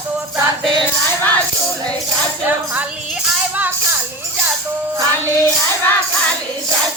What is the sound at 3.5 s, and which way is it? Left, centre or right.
Music, right.